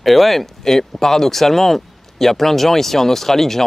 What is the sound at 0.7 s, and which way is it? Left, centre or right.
Speech, centre.